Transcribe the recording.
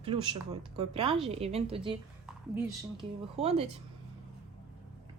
Плюшевої такої пряжі, і він тоді більшенький виходить.